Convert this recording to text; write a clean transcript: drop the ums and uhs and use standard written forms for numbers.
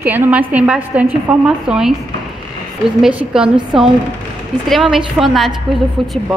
Pequeno, mas tem bastante informações. Os mexicanos são extremamente fanáticos do futebol.